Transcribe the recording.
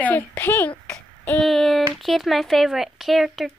She's pink, and she's my favorite character.